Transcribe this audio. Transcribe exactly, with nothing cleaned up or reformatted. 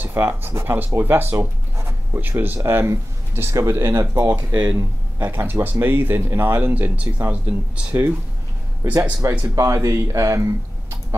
Artifact, the Pallasboy vessel, which was um, discovered in a bog in uh, County Westmeath in, in Ireland in two thousand two. It was excavated by the um,